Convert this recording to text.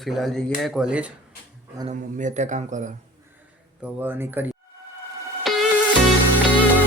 ફિલહાલ જઈએ કોલેજ અને મમ્મી અત્યારે કામ કરે, તો હવે નીકળીએ.